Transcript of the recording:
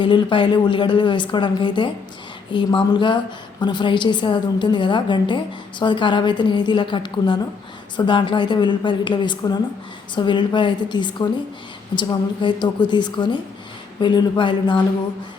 వెల్లుల్లిపాయలు ఉల్లిగడ్డలు వేసుకోవడానికి అయితే ఈ మామూలుగా మనం ఫ్రై చేసే అది ఉంటుంది కదా గంటే, సో అది ఖరాబ్ అయితే నేనైతే ఇలా కట్టుకున్నాను. సో దాంట్లో అయితే వెల్లుల్లిపాయలు ఇట్లా వేసుకున్నాను. సో వెల్లుల్లిపాయలు అయితే తీసుకొని మంచిగా మామూలుగా అయితే తొక్కు తీసుకొని వెల్లుల్లిపాయలు 4.